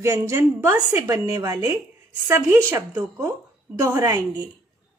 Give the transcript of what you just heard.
व्यंजन ब से बनने वाले सभी शब्दों को दोहराएंगे।